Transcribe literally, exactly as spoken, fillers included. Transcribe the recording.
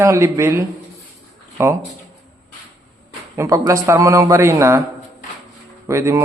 Siyang level. Oh. Yung pagplastar mo ng barina, pwede mo.